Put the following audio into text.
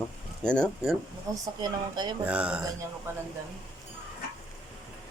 Yan, oh, yan. Nakasakyan naman kayo, Yan. magkaganyan ko pa ng damit.